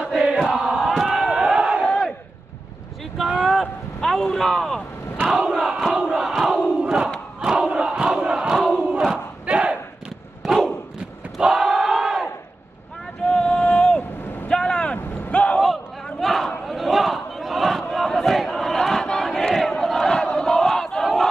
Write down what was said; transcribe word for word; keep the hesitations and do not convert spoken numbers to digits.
Sikap aura, aura, aura, aura, aura, aura, aura. Ten, two, five. Maju, jalan, go.